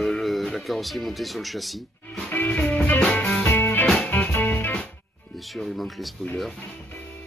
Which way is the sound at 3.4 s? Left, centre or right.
Left.